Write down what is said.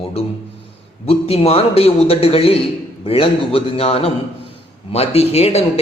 புத்திமானுடைய உதடுகளில் விளங்குவது ஞானம், மதிகேடனுடைய.